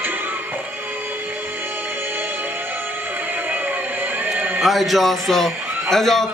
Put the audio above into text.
Alright, y'all, so as y'all